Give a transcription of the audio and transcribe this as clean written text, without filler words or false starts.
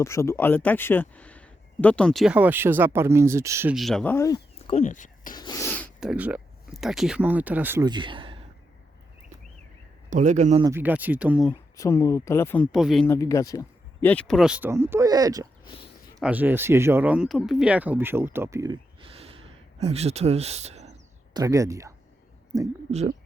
Do przodu, ale tak się dotąd jechał, aż się zaparł między trzy drzewa i koniec. Także takich mamy teraz ludzi. Polega na nawigacji tomu, co mu telefon powie i nawigacja. Jedź prosto, no pojedzie. A że jest jezioro, no to by wjechał, by się utopił. Także to jest tragedia. Także.